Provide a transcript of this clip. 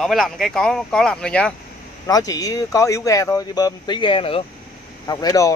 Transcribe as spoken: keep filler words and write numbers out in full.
Máy lạnh cái có có lạnh rồi nhá. Nó chỉ có yếu ghe thôi, đi bơm tí ghe nữa. Học để đồ.